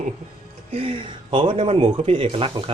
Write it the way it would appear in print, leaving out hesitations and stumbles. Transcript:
เพราะว่าน้ำมันหมูเขามีเอกลักษณ์ของเขา